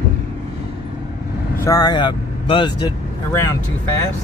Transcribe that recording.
Sorry I buzzed it around too fast.